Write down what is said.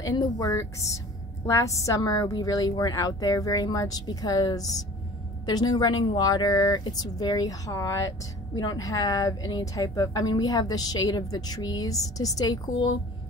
In the works. Last summer, we really weren't out there very much because there's no running water. It's very hot. We don't have any type of, I mean, we have the shade of the trees to stay cool.